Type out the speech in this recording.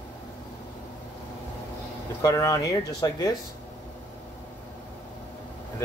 You cut around here just like this. And